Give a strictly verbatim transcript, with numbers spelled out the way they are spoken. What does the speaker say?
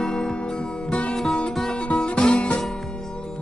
(no speech)